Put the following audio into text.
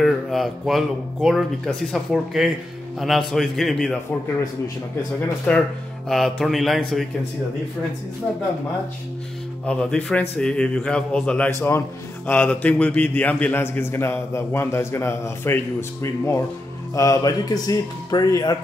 Color because it's a 4K and also it's giving me the 4K resolution. Okay, so I'm gonna start turning lines so you can see the difference. It's not that much of a difference if you have all the lights on. The thing will be the ambient light is gonna the one that's gonna affect your screen more. But you can see pretty.